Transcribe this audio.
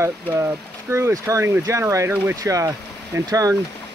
The screw is turning the generator, which in turn